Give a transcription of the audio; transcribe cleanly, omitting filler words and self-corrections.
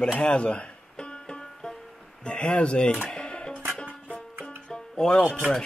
But it has a oil pressure.